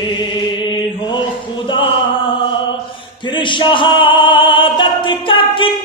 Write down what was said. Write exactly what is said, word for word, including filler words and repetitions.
हो खुदा, फिर शहादत का।